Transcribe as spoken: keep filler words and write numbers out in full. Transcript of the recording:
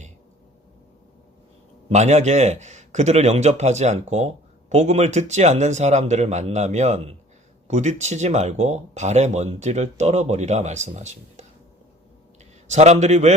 만약에 그들을 영접하지 않고 복음을 듣지 않는 사람들을 만나면 부딪히지 말고 발의 먼지를 떨어버리라 말씀하십니다. 사람들이 왜